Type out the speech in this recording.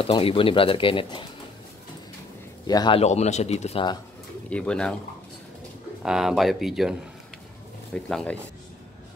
Itong ibon ni Brother Kenneth. Ihahalo ko muna siya dito sa ibon ng Bio Pigeon. Wait lang guys.